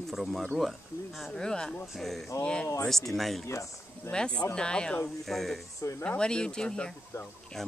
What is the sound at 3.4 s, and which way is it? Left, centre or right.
Speech, left.